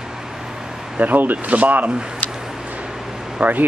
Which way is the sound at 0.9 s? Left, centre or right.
Right.